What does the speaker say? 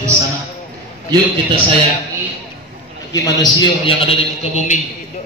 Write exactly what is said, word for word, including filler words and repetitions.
Sama. Yuk kita sayangi lagi manusia yang ada di muka bumi.